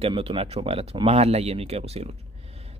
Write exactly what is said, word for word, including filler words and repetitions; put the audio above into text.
የሚቀመጡ ናቸው ማለት ነው። መሀል ላይ የሚቀሩ ሴሎች።